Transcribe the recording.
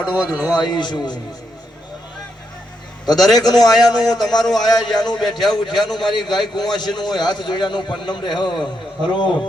ધૂણવા આવીશું તો દરેકનું આયાનું, તમારું આયા જ્યાંનું, બેઠ્યા ઉઠ્યાનું, મારી ગાય કુંવાસીનું હોય, હાથ જોડ્યાનું પન્નમ રે. ખરું.